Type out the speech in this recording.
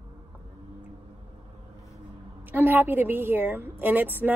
I'm happy to be here, and it's not.